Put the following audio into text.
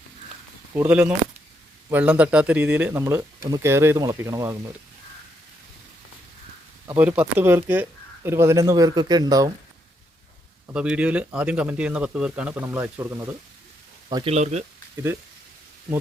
കൂടുതലൊന്നും വെള്ളം തട്ടാത്ത രീതിയിൽ നമ്മൾ ഒന്ന് കെയർ ചെയ്ത് മുളപ്പിക്കണം വാങ്ങുന്നവർ. അപ്പോൾ ഒരു 10 പേർക്ക്, ഒരു 11 പേർക്കൊക്കെ ഉണ്ടാവും. അപ്പോൾ വീഡിയോയിൽ ആദ്യം കമൻറ്റ് ചെയ്യുന്ന 10 പേർക്കാണ് ഇപ്പോൾ നമ്മൾ അയച്ചു കൊടുക്കുന്നത്. ബാക്കിയുള്ളവർക്ക് ഇത്.